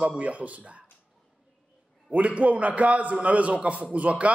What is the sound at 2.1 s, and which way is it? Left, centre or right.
A man's voice, right.